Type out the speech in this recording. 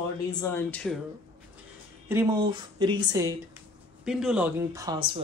Are designed to remove, reset Windows login password.